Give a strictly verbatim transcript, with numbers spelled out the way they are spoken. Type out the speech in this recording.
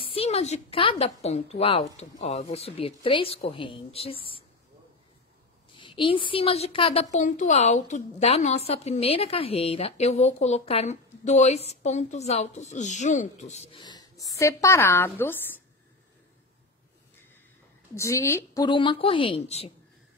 Cima de cada ponto alto, ó, eu vou subir três correntes. E em cima de cada ponto alto da nossa primeira carreira, eu vou colocar dois pontos altos juntos, separados de, por uma corrente.